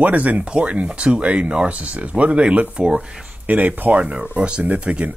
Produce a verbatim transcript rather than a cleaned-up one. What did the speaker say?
What is important to a narcissist? What do they look for in a partner or significant